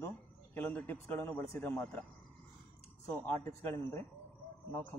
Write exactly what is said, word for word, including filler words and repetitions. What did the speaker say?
ಕೆಲವೊಂದು ಟಿಪ್ಸ್ಗಳನ್ನು ಬಳಸಿದರೆ ಮಾತ್ರ. ಸೊ ಆ ಟಿಪ್ಸ್ಗಳೇನೆಂದರೆ ನಾವು.